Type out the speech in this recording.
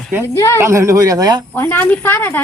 কাম এমনি হয়ে গেছে। ওখানে আমি তারাটা।